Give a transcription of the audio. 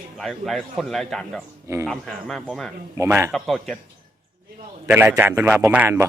หลายหลายคนหลายจานก็ อืม ตามหามาบ่มา บ่มา กับ97 แต่รายจารย์เพิ่นว่าบ่มาอันบ่